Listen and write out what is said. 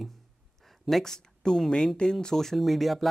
Next, to maintain social media